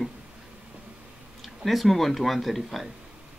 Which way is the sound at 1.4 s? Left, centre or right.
Centre.